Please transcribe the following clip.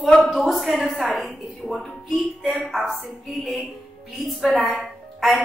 For those kind of sarees, if you want to pleat them, आप simply ले pleats बनाएं and